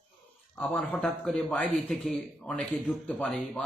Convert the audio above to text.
আবার হঠাৎ করে বাইরে থেকে অনেকে ঢুকতে পারে।